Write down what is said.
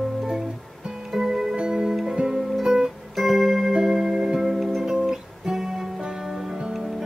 (no speech)